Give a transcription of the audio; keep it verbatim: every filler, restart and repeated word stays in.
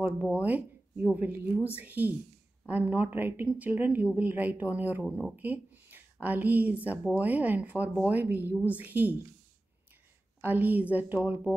For boy, you will use he. I am not writing, children, you will write on your own, okay? Ali is a boy and for boy we use he. Ali is a tall boy.